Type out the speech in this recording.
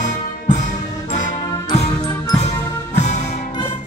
(no speech)